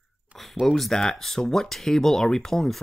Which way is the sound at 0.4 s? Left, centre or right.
Centre.